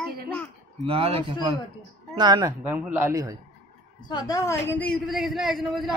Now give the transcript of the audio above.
না রে। না না, ড্রাগন ফল লালই হয়। সাদা হয়, কিন্তু ইউটিউবে দেখেছিলাম একজন বলছিল।